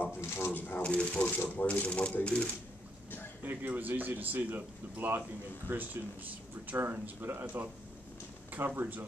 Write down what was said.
In terms of how we approach our players and what they do. Nick, it was easy to see the blocking in Christian's returns, but I thought coverage on